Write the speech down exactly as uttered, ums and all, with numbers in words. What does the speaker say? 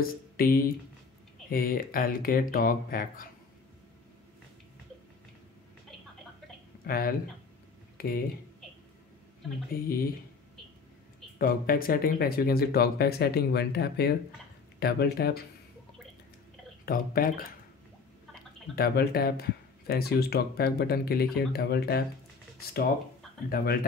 T A L K talk back, L K B talk back setting. As you can see, talk back setting, one tap here, double tap, talk back, double tap. Friends, use talk back button, click here, double tap, stop, double tap.